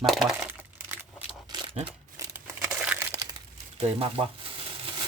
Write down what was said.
มักบ่ ฮะ เตยมักบ่